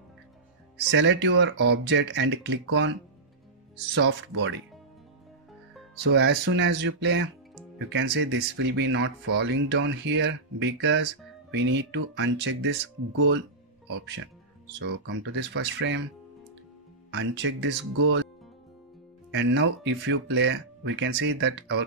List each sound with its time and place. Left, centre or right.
0.8 s speech: right
3.9 s speech: right
6.0 s speech: right
17.1 s speech: right
19.3 s speech: right